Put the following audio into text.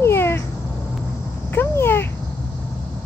Here. Come here.